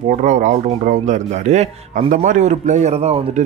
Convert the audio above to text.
போடுற ஒரு ஆல்ரவுண்டராகவும் தான் இருந்தார். அந்த மாதிரி ஒரு பிளேயரை தான் வந்துட்டு.